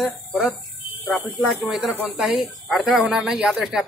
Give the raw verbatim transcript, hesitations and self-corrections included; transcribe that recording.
परत ट्रॅफिकला किंवा इतर कोणताही अडथळा होणार नाही या दृष्टीने.